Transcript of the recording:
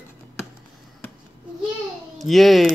Yay! Yay!